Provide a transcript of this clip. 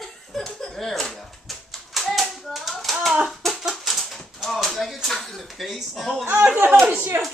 There we go. There we go. Oh. Oh, did I get you in the face now? Oh no, is she.